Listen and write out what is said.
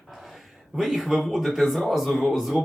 Ви їх виводите зразу, зробите.